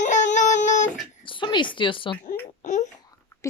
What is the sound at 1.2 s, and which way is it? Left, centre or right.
Speech, left.